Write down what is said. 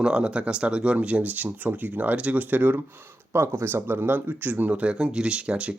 Bunu ana takaslarda görmeyeceğimiz için son iki günü ayrıca gösteriyorum. Bankof hesaplarından 300 bin lota yakın giriş gerçekleşti.